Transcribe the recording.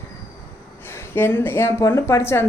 என் பொண்ணு படித்த.